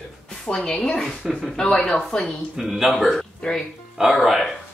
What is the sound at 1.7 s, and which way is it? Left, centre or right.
Speech, left.